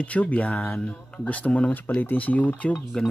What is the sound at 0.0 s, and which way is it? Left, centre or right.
Speech, centre.